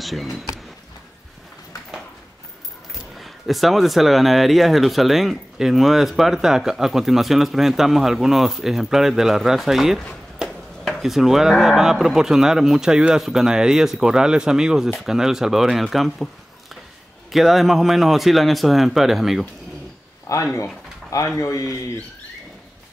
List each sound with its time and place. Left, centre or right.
0.0 s speech: centre
2.9 s speech: centre
10.4 s a sound: centre
10.9 s speech: centre
17.3 s speech: centre
20.3 s a man's voice: left